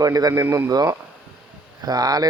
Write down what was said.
வேண்டி தான் நின்றுருந்தோம். காலையில்.